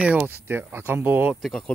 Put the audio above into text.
えよっつって、赤ん坊っていうか子